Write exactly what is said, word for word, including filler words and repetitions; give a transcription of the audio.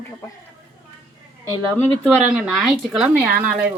எல்லாமே விற்று வராங்க. ஞாயிற்றுக்கிழமை ஆனாலே.